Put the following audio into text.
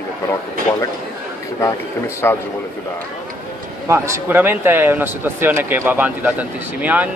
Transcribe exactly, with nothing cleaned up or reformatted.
Però quale, che, anche che messaggio volete dare? Ma sicuramente è una situazione che va avanti da tantissimi anni.